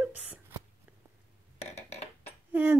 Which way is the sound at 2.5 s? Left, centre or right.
Centre.